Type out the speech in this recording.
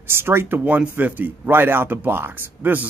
Straight to 150, right out the box. This is